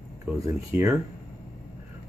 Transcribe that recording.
Goes in here.